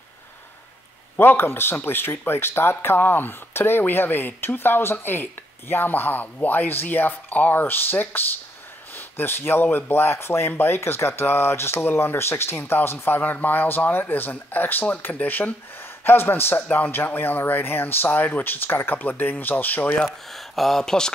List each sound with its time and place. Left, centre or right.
1.1 s speech: left
20.5 s speech: centre